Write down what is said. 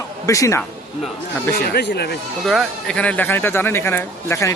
বেশি না? না, বেশি না। বেশি না, বেশি। বন্ধুরা, এখানে লেখানিটা জানেন, এখানে লেখানি।